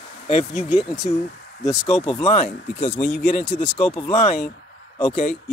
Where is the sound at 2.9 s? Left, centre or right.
Centre.